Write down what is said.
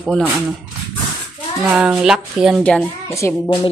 Po ng ano, ng lock yan dyan. Kasi bumili.